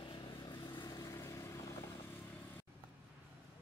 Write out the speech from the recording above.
(no speech)